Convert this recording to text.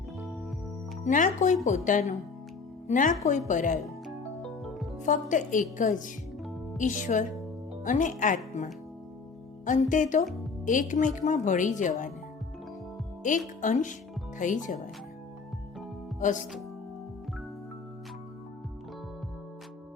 ના કોઈ પોતાનું, ના કોઈ પરાયું, ફક્ત એક જ ઈશ્વર અને આત્મા. અંતે તો એકમેકમાં ભળી જવાના, એક અંશ થઈ જવાના. અસ્તુ.